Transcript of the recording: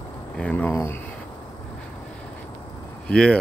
And yeah,